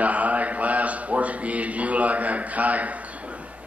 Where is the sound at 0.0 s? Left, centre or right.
Right.